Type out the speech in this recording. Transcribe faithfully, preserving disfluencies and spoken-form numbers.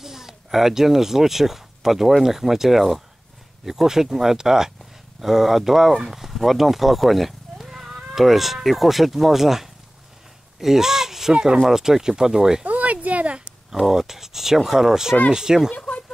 Один из лучших подвойных материалов. И кушать, а, а два в одном флаконе. То есть и кушать можно, и супер морозостойкий подвой. Вот деда. Вот. Чем хорош? Совместим.